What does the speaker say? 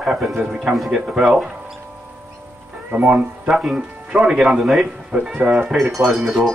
Happens as we come to get the bell. Ramon ducking, trying to get underneath, but Peter closing the door.